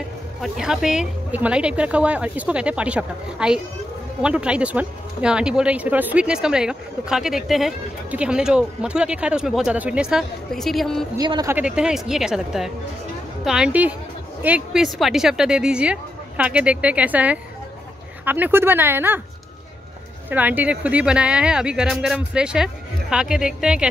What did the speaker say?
और यहाँ पे एक मलाई टाइप का रखा हुआ है और इसको कहते हैं पाटी शापटा। I want to try this one. Aunty बोल रही है इसमें थोड़ा स्वीटनेस कम रहेगा, तो खा के देखते हैं, क्योंकि हमने जो मथुरा केक खाया था उसमें बहुत ज़्यादा स्वीटनेस था, तो इसीलिए हम ये वाला खा के देखते हैं ये कैसा लगता है। तो आंटी एक पीस पाटी शापटा दे दीजिए, खा के देखते हैं कैसा है। आपने खुद बनाया है ना? चलो आंटी ने खुद ही बनाया है, अभी गरम गरम फ्रेश है, खा के देखते हैं कैसा।